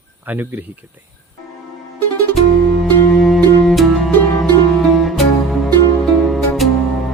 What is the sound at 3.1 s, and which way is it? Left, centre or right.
Music, centre.